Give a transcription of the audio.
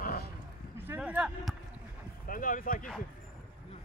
Hüseyin bir daha. Sen de abi sakinsin.